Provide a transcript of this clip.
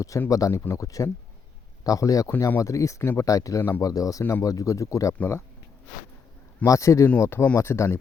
খুঁজছেন বা দানিপোনা খুঁজছেন, তাহলে এখনই আমাদের স্ক্রিনে বা টাইটেলের নাম্বার দেওয়া আছে, নাম্বার যোগাযোগ করে আপনারা মাছের রেণু অথবা মাছের দানি।